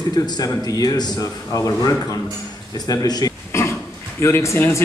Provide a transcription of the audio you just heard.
Institute, 70 years of our work on establishing. Your Excellency.